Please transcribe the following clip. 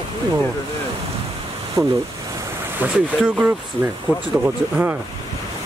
今度、I think two groups ね、こっちとこっち。はい。